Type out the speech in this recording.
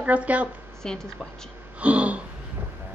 Girl Scouts. Santa's watching.